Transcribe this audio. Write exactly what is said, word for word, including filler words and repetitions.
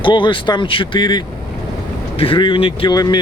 Когось там чотири гривні кілометр.